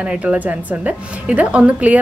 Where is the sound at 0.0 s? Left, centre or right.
Centre.